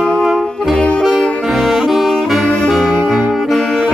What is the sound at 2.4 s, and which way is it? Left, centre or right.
Saxophone, right.